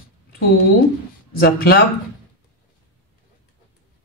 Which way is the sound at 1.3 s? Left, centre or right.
Left.